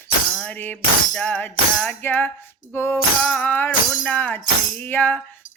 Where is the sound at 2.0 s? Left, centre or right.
Left.